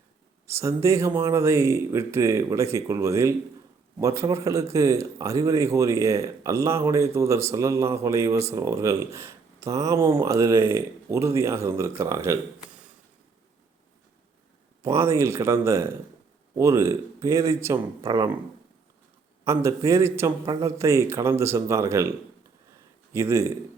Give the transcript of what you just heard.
சந்தேகமானதை விட்டு விலகிக் கொள்வதில் மற்றவர்களுக்கு அறிவுரை கூறிய அல்லாஹுடைய தூதர் ஸல்லல்லாஹு அலைஹி வஸல்லம் அவர்கள் தாமும் அதிலே உறுதியாக இருந்திருக்கிறார்கள். பாதையில் கிடந்த ஒரு பேரீச்சம் பழம், அந்த பேரீச்சம் பழத்தை கடந்து சென்றார்கள். இது